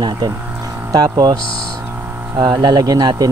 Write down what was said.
Natin. Tapos lalagyan natin.